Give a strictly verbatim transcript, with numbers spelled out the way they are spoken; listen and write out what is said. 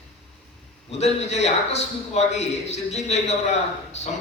ಮುದಲ್ ವಿಜಯ್ ಆಕಸ್ಮಿಕವಾಗಿ ಸಿದ್ಧಲಿಂಗಯ್ಯನವರ.